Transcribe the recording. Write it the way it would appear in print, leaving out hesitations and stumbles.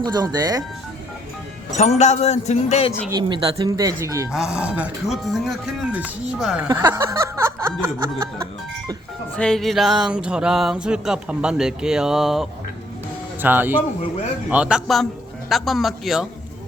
구정대. 정답은 등대지기입니다. 등대지기. 아, 나 그것도 생각했는데 씨발. 근데 왜 모르겠다요? 세일이랑 저랑 술값 반반 낼게요. 자, 이 딱밤은 걸고 해야지. 딱밤 맞기요.